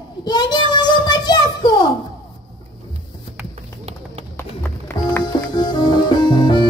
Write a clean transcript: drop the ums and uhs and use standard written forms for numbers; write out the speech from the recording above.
Ionela Lupăcescu!